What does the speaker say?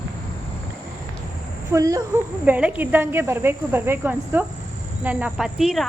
Full ಬೆಳಕಿದ್ದಂಗೆ ಬರಬೇಕು ಬರಬೇಕು ಅನಿಸ್ತು. ನನ್ನ ಪತಿ.